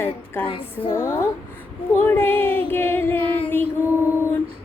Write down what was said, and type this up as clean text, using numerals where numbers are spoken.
कासव पुढे गेले निघून.